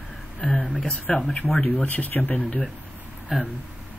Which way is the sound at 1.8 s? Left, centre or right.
Left.